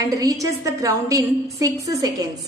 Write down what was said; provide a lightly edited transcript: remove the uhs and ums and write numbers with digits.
And reaches the ground in 6 seconds.